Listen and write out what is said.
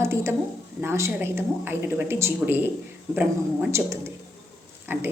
అతీతము నాశరహితము అయినటువంటి జీవుడే బ్రహ్మము అని చెప్తుంది. అంటే.